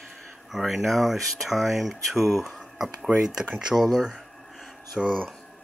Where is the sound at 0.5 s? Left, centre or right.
Centre.